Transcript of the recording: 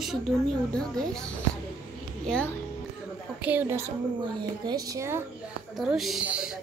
Si Doni udah guys ya. Oke, udah semuanya guys ya. Terus.